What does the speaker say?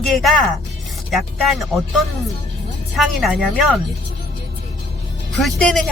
개가 약간 어떤 향이 나냐면 불 때는.